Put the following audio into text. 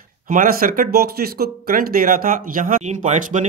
हमारा circuit box जो इसको करंट दे रहा था, यहाँ 3 पॉइंट्स बने।